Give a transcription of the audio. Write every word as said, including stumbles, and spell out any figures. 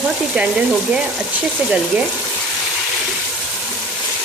बहुत ही टेंडर हो गया है, अच्छे से गल गया।